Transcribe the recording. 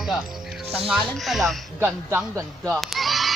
Sa ngalan pa lang, gandang-ganda.